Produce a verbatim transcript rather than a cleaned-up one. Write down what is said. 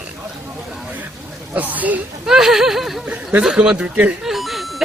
그래서 그만둘게.